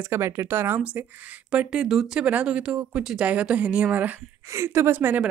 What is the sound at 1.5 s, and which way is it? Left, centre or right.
Speech, right.